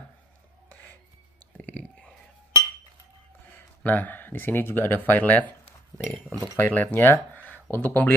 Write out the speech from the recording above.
Nah, di sini juga ada firelight. Nih, untuk firelightnya, untuk pembelian.